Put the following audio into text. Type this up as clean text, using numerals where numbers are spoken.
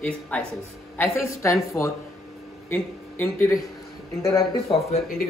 Is ISILS. ISILS stands for Interactive Software.